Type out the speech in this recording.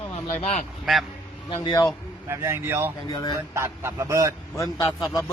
ต้องทำอะไรมาก Map อย่างเดียว Map อย่างเดียว อย่างเดียวเลย เบิ้ลตัดสับระเบิด เบิ้ลตัดสับระเบิด